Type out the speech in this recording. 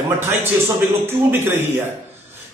मिठाई 600 रुपए किलो क्यों बिक रही है?